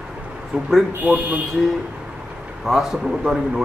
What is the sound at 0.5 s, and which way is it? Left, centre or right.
Speech, centre.